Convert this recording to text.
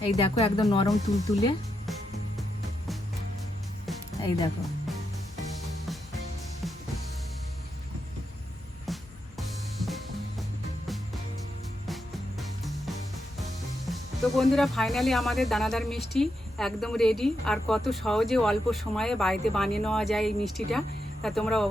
এই দেখো একদম নরম তুলতুলে। এই দেখো। তো বন্ধুরা, ফাইনালি আমাদের দানাদার মিষ্টি একদম রেডি। আর কত সহজে অল্প সময়ে বাড়িতে বানিয়ে নেওয়া যায় এই মিষ্টিটা, তা তোমরা।